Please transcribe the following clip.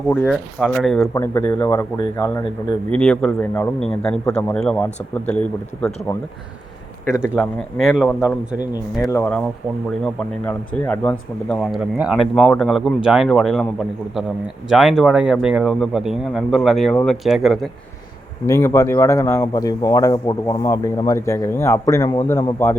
கூடிய கால்நடை விற்பனை பதிவில் வரக்கூடிய கால்நடையினுடைய வீடியோக்கள் வேணாலும் நீங்கள் தனிப்பட்ட முறையில் வாட்ஸ்அப்பில் தெளிவுபடுத்தி பெற்றுக்கொண்டு எடுத்துக்கலாமுங்க. நேரில் வந்தாலும் சரி, நீங்கள் நேரில் வராமல் ஃபோன் மூலிமா பண்ணிங்கனாலும் சரி, அட்வான்ஸ் மட்டும் தான் வாங்குறோமுங்க. அனைத்து மாவட்டங்களுக்கும் ஜாயிண்ட் வாடகையில் நம்ம பண்ணி கொடுத்துட்றோமுங்க. ஜாயிண்ட் வாடகை அப்படிங்கிறது வந்து பார்த்திங்கன்னா நண்பர்கள் அதிக அளவில் கேட்குறது, நீங்கள் பாதி வாடகை நாங்கள் பாதி வாடகை போட்டுக்கணுமா அப்படிங்கிற மாதிரி கேட்குறீங்க. அப்படி நம்ம வந்து நம்ம பாதி.